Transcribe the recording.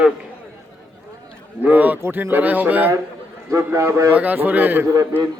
কঠিন লড়াই হবে। বাঘা শরীফ।